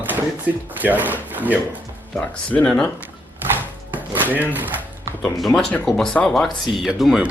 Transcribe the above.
35 євро. Так, свинина. Один. Потім домашня ковбаса в акції, я думаю,